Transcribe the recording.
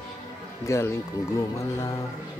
Galing kong gumalaw.